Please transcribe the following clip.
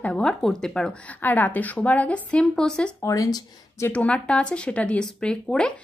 ব্যবহার করতে পারো। আর রাতে শোবার আগে same process, orange যে টোনারটা আছে সেটা দিয়ে স্প্রে করে।